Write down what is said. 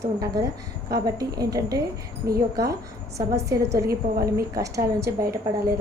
ఉంటాం కదా. కాబట్టి ఏంటంటే మీ యొక్క సమస్యలు తొలగిపోవాలి, మీ కష్టాల నుంచి బయటపడాలి.